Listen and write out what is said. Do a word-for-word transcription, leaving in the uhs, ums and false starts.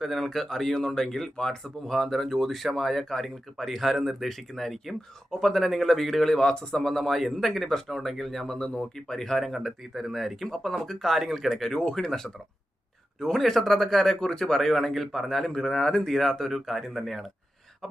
ഭക്തജനങ്ങൾക്ക് അറിയുന്നുണ്ടെങ്കിൽ വാട്സപ്പ് മുഖാന്തരം ജ്യോതിഷമായ കാര്യങ്ങൾക്ക് പരിഹാരം നിർദ്ദേശിക്കുന്നതായിരിക്കും. ഒപ്പം തന്നെ നിങ്ങളുടെ വീടുകളിൽ വാസ്തു സംബന്ധമായ എന്തെങ്കിലും പ്രശ്നമുണ്ടെങ്കിൽ ഞാൻ വന്ന് നോക്കി പരിഹാരം കണ്ടെത്തി തരുന്നതായിരിക്കും. അപ്പം നമുക്ക് കാര്യങ്ങൾ കിടക്കാം. രോഹിണി നക്ഷത്രം. രോഹിണി നക്ഷത്രക്കാരെ കുറിച്ച് പറയുകയാണെങ്കിൽ പറഞ്ഞാലും പറഞ്ഞാലും തീരാത്ത ഒരു കാര്യം തന്നെയാണ്.